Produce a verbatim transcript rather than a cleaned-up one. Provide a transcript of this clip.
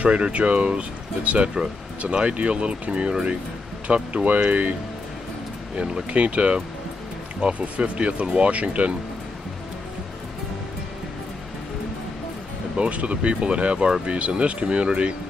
Trader Joe's, et cetera. It's an ideal little community tucked away in La Quinta off of fiftieth and Washington. And most of the people that have R Vs in this community